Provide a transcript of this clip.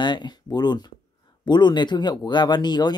Đấy, búa lùn. Búa lùn này thương hiệu của Galvani các bác nhé.